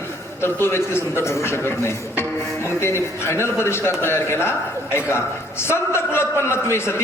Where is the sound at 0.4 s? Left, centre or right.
Left.